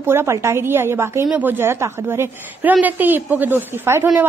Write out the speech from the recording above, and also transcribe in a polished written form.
पूरा पलटा ही दिया। ये वाकई में बहुत ज्यादा ताकतवर है। फिर हम देखते हैं हिप्पो के दोस्त की फाइट होने।